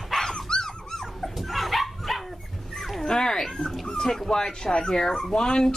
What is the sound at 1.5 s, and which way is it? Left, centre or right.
Dog, centre.